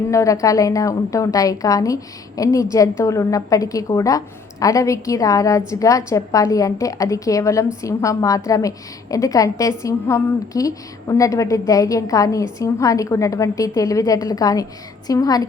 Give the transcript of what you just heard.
ఎన్నో రకాలైన ఉంటూ ఉంటాయి. కానీ ఎన్ని జంతువులు ఉన్నప్పటికీ కూడా అడవికి రారాజుగా చెప్పాలి అంటే అది కేవలం సింహం మాత్రమే. ఎందుకంటే సింహంకి ఉన్నటువంటి ధైర్యం కానీ, సింహానికి ఉన్నటువంటి తెలివితేటలు కానీ, సింహానికి.